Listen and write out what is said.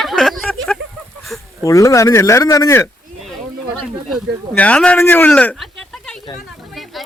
ഉള്ളു നനഞ്ഞ്, എല്ലാരും നനഞ്ഞ്, ഞാൻ നനഞ്ഞു ഉള്ളു.